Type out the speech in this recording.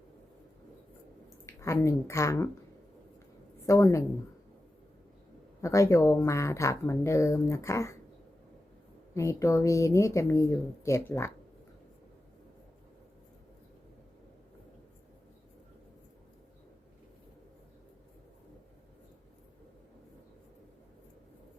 พันหนึ่งครั้ง โซ่หนึ่ง แล้วก็โยงมาถักเหมือนเดิมนะคะ ในตัว V นี้จะมีอยู่7หลัก